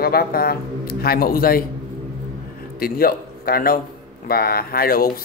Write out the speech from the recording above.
Các bác hai mẫu dây tín hiệu Canon và hai đầu bông.